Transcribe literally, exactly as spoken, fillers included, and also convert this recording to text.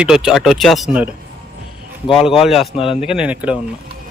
ఇటు వచ్చి అటు వచ్చేస్తున్నారు, గోల గోల చేస్తున్నారు. అందుకే నేను ఇక్కడే ఉన్నా.